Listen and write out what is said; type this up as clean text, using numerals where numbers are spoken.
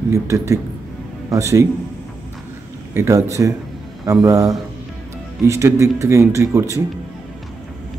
লিফটের ঠিক পাশেই এটা হচ্ছে, আমরা ইস্টের দিক থেকে এন্ট্রি করছি।